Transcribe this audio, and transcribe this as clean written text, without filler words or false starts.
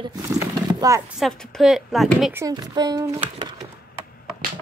Like stuff to put, like mixing spoon.